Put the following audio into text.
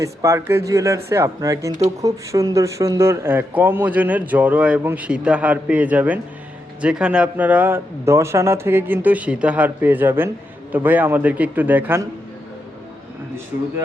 Sparkle জুয়েলার্সে আপনারা কিন্তু খুব সুন্দর সুন্দর কম ওজনের জড়োয়া এবং সীতাহার পেয়ে যাবেন, যেখানে আপনারা 10 আনা থেকে কিন্তু সীতাহার পেয়ে যাবেন। তো ভাই, আমাদেরকে একটু দেখান। শুরুতে।